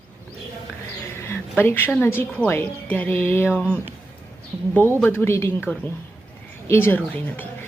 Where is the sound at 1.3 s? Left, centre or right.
Left.